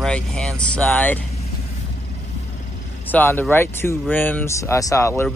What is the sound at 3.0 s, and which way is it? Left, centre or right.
Speech, centre.